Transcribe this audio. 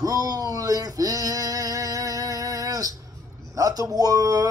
Truly fears not the world.